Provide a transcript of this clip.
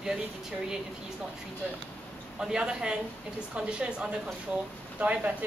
Severely deteriorate if he is not treated. On the other hand, if his condition is under control, diabetic